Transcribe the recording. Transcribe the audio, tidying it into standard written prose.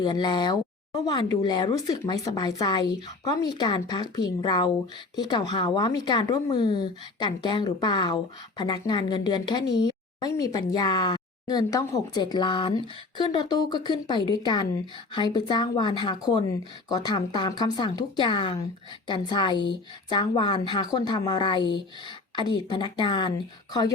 ดือนแล้ว เมื่อวานดูแล้วรู้สึกไม่สบายใจ เพราะมีการพาดพิงเราที่กล่าวหาว่ามีการร่วมมือกลั่นแกล้งหรือเปล่า พนักงานเงินเดือนแค่นี้ไม่มีปัญญา เงินต้อง 6-7 ล้าน ขึ้นรถตู้ก็ขึ้นไปด้วยกัน ให้ไปจ้างวานหาคน ก็ทำตามคำสั่งทุกอย่าง กรรชัย จ้างวานหาคนทำอะไร อดีตพนักงานขอ